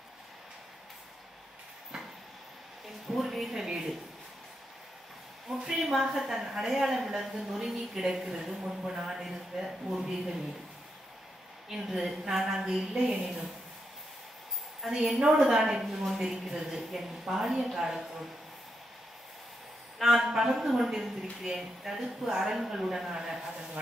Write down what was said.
என் பூர்வீக வீடு முற்றிலுமாக தன் அடையாளம் இழந்து நொறுங்கி கிடக்கிறது. முன்பு நான் இருந்த பூர்வீக வீடு இன்று நான் அங்கு இல்லை எனினும் அது என்னோடு தான் இருந்து கொண்டிருக்கிறது. என் பாலிய காலத்தோடு நான் பறந்து கொண்டிருந்திருக்கிறேன் தடுப்பு அரண்களுடனான அதன்.